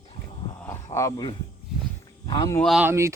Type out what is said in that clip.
타불 나무.